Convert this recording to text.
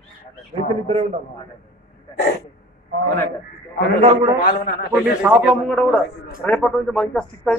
Vehicle ఇద్దరే ఉండాలి. అందరూ కూడా ఇప్పుడు మీ షాప్లో ముంగట కూడా రేపటి నుంచి ఇంకా స్ట్రిక్ట్.